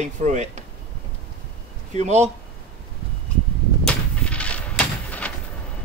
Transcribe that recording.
Through it. A few more.